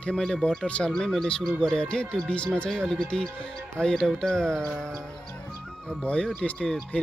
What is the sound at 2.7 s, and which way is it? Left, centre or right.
Speech, centre.